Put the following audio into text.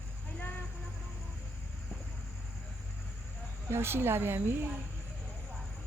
ရောက်ရှိလာပြန်ပြီ။